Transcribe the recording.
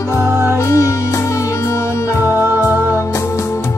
ไหล นวลนาง